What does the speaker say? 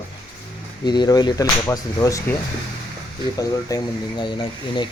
ఇది 20 లీటర్ల కెపాసిటీ రోజుకి. ఇది 10 రోజులు టైం ఉంది ఇంకా ఈయనకి.